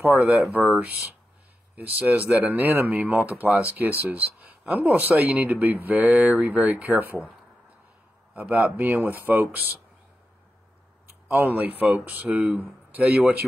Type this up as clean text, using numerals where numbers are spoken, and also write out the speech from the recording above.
Part of that verse, it says that an enemy multiplies kisses. I'm going to say you need to be very, very careful about being with folks, only folks who tell you what you